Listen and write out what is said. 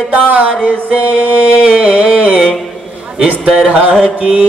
किरदार से। इस तरह की।